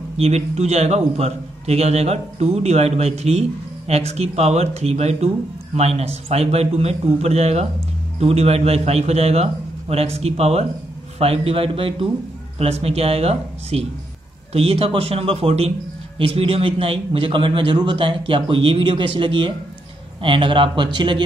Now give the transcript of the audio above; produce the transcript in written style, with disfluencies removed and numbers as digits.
ये भी 2 जाएगा ऊपर, तो ये क्या हो जाएगा 2 divide by 3 x की power 3/2 minus 5/2 में 2 ऊपर जाएगा, 2 डिवाइड बाई 5 हो जाएगा और x की power 5 divide by 2 plus में क्या आएगा c। तो ये था क्वेश्चन नंबर 14। इस वीडियो में इतना ही। मुझे कमेंट में ज़रूर बताएं कि आपको ये वीडियो कैसी लगी है, एंड अगर आपको अच्छी लगी।